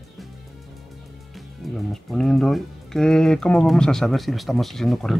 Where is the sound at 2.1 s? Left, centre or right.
Centre.